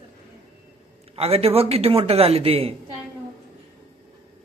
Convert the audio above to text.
अगं, ते बघ किती मोठं झाले ते. काय नाही होत.